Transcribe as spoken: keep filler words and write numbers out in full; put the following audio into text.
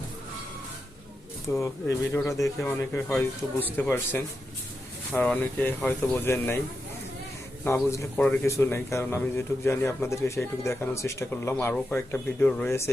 তো এই ভিডিওটা দেখে অনেকে হয়তো বুঝতে পারছেন, আর অনেকে হয়তো বোঝেন নাই। না বুঝলে করার কিছু নেই, কারণ আমি যেটুকু জানি আপনাদেরকে সেইটুকু দেখানোর চেষ্টা করলাম। আরও কয়েকটা ভিডিও রয়েছে।